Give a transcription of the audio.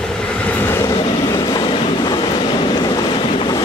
(no speech)